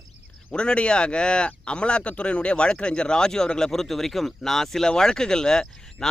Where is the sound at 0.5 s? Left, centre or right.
Left.